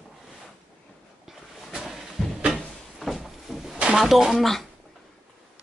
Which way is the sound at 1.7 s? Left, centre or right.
Centre.